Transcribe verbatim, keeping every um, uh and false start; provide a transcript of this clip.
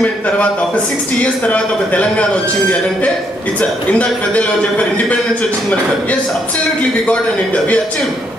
తర్వాత ఒక sixty years తర్వాత ఒక తెలంగాణ వచ్చింది అని అంటే ఇట్స్ ఇందాక పెద్దలు ఎవరు చెప్పారు, ఇండిపెండెన్స్ వచ్చింది మనకి. Yes, absolutely, we got an India, we achieve.